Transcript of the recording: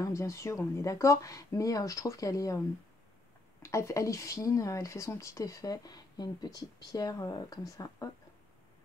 Bien sûr, on est d'accord, mais je trouve qu'elle est fine, elle fait son petit effet. Il y a une petite pierre comme ça, hop.